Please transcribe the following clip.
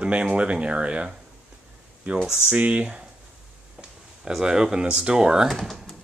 The main living area. You'll see as I open this door,